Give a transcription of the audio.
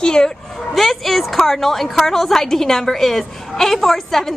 Cute. This is Cardinal, and Cardinal's ID number is A47.